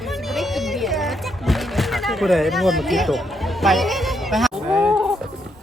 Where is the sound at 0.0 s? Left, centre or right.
Centre.